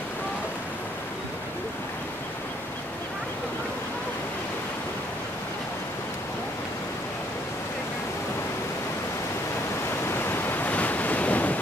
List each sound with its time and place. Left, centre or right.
10.1 s waves: left